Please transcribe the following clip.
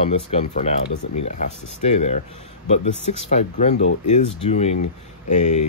On this gun for now doesn't mean it has to stay there, but the 6.5 Grendel is doing a